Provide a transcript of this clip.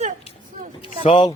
Sol.